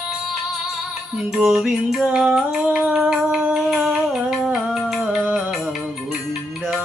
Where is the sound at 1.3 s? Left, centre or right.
Centre.